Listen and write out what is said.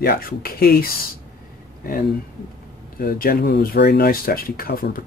The actual case, and the gentleman was very nice to actually cover and